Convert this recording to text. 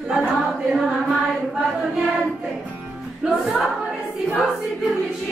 La notte non ha mai rubato niente, lo so, vorresti fossi più vicino.